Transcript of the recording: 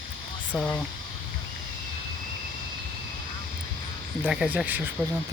So দেখা যাক শেষ পর্যন্ত।